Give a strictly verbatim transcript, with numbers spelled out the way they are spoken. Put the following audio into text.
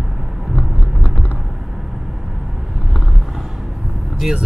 Diz.